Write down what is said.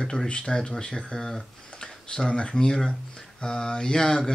Который читают во всех странах мира. Я